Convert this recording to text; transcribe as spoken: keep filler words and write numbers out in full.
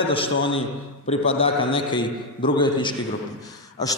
Это, što oni pripada ka nekoj drugoj etničkoj grupi. A.